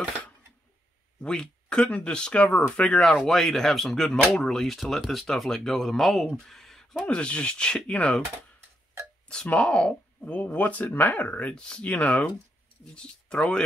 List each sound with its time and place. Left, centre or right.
1.2 s speech: centre
9.5 s speech: centre